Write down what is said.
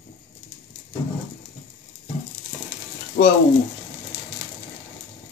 Whoa.